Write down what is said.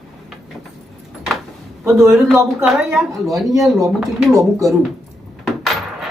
પણ દોયડું જ લોબુ કરો યાર. આ લોની યાર, લોબુ કેટલું લોબુ કરું?